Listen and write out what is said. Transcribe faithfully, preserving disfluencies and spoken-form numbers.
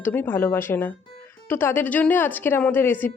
একদমই ভালোবাসে না। তো তাদের জন্য আজকের আমাদের রেসিপি।